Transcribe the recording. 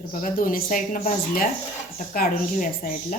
तर बघा, दोन्ही साईडनं भाजल्या. आता काढून घेऊया साईडला.